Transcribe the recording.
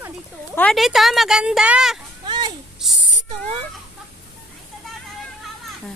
Oh, dito, maganda. Ay! Dito oh.